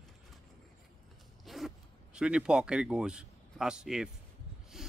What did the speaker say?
So in your pocket it goes. That's safe.